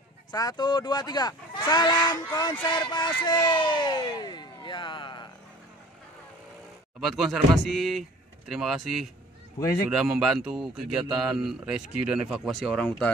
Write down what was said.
1, 2, 3. Salam konservasi. Ya. Sahabat konservasi, terima kasih sudah membantu kegiatan rescue dan evakuasi orang hutan.